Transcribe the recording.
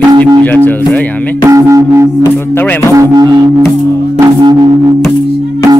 मिट्टी पूजा चल रहा है यहाँ में। तो तब।